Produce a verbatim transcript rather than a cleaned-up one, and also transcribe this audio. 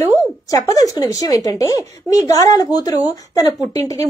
చెప్పదలుచుకున్న విషయం ఏంటంటే, మీ గారాల కూతురు తన పుట్టింటిని.